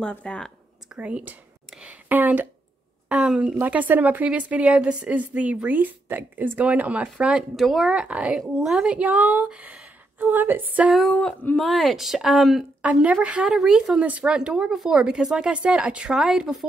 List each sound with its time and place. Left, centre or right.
0.2 s speech: centre
0.9 s a woman's voice: right
1.9 s a sound: right
3.1 s speech: centre
3.6 s a woman's voice: right
7.5 s speech: centre
7.9 s a woman's voice: centre
8.9 s a woman's voice: right
11.1 s speech: centre
11.5 s speech: centre
12.8 s a woman's voice: right
13.5 s speech: centre